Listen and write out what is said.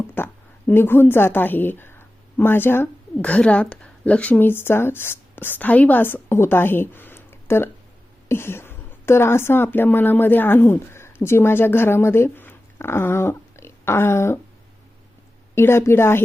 निघून जात आहे, माझ्या घरात लक्ष्मीचा स्थायी वास होत आहे. तर असं आपल्या मनामध्ये आणून जी माझ्या घरामध्ये इडापिडा आहे.